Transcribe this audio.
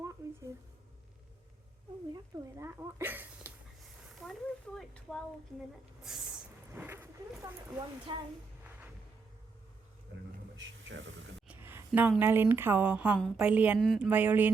Want me to? Oh, we have to wait that long. Why do we have to wait 12 minutes? We could have done it 1:10. I don't know how much traffic we're gonna น้องนารินเข้าห้องไปเรียนไวโอลิน